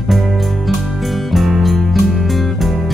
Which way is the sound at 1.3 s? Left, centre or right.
Centre.